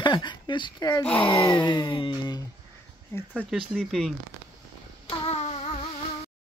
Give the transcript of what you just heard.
You scared me. I thought you're sleeping.